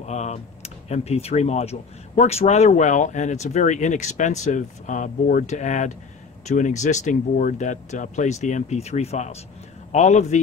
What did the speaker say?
MP3 module. Works rather well, and it's a very inexpensive board to add to an existing board that plays the MP3 files. All of the